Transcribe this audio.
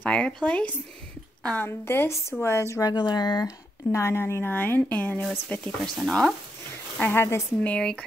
Fireplace. This was regular $9.99 and it was 50% off. I have this Merry